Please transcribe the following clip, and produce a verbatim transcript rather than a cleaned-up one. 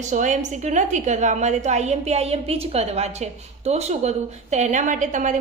સો MCQ નથી કરવા, અમારે તો આઈએમપી આઈએમપી જ કરવા છે, તો શું કરવું? તો એના માટે તમારે.